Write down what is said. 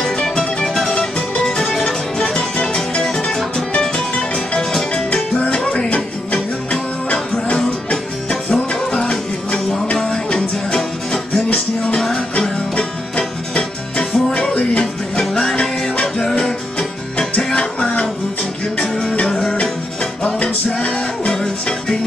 Bury me in cold ground, throw you on my down, then you steal my crown. Before you leave me, lie me in the dirt. Take off my boots and give to the herd. All those sad words be.